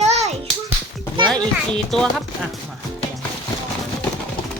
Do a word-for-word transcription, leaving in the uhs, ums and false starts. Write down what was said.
เลย เหลืออีกสี่ตัวครับ อ่ะ มา